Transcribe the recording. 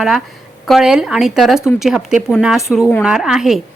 कळेल आणि तरच तुमचे हप्ते पुन्हा सुरू होणार आहे.